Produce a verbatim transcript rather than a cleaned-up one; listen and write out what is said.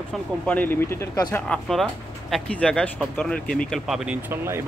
Company লিমিটেডের কাছে আপনারা একই জায়গায় সব ধরনের কেমিক্যাল পাবেন ইনশাল্লাহ।